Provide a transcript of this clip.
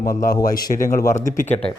അള്ളാഹു ഐശ്വര്യങ്ങൾ വർദ്ധിപ്പിക്കട്ടെ.